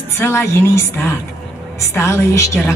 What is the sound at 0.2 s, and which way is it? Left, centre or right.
A woman's voice, left.